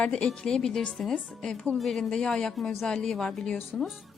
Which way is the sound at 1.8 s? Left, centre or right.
Centre.